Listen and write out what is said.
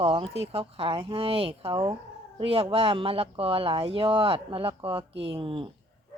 ของที่เขาขายให้เขาเรียกว่ามะละกอหลายยอดมะละกอกิ่ง